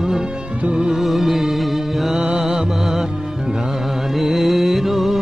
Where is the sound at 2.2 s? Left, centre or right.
Centre.